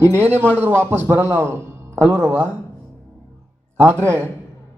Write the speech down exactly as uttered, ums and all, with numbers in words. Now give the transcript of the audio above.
ಇನ್ನೇನೇ ಮಾಡಿದ್ರು ವಾಪಸ್ ಬರಲ್ಲ ಅವನು, ಅಲ್ವರವ್ವ? ಆದರೆ.